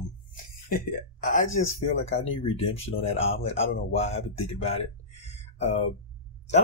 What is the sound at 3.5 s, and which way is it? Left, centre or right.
Speech, left.